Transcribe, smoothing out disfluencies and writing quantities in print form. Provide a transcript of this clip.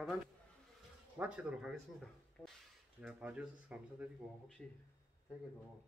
마치도록 하겠습니다. 예, 봐주셔서 감사드리고 혹시 댁에도.